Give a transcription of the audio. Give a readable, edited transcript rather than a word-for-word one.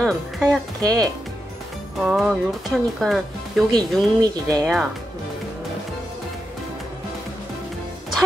하얗게. 요렇게 하니까 요게 6mm래요.